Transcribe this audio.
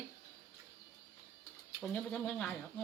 คนนี้บ่ทันหมดง่ายหรอก